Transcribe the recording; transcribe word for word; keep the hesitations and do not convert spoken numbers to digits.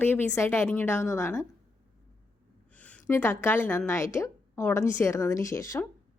ചെറിയ പീസായിട്ട് അരിഞ്ഞിടാവുന്നതാണ്. ഇനി തക്കാളി നന്നായിട്ട് ഉടഞ്ഞു ചേർന്നതിന് ശേഷം.